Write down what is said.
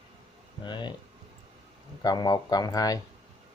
Đấy. Cộng 1 cộng 2.